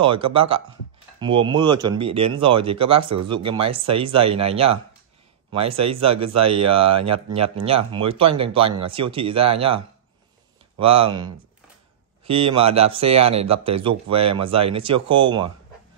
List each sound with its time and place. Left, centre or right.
0.0 s speech: centre
6.9 s speech: right
7.3 s speech: centre
10.8 s speech: centre